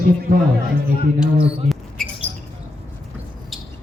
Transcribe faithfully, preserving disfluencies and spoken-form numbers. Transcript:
Foul ang itinawag ni.